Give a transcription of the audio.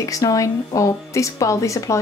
69, or this, well, this applies.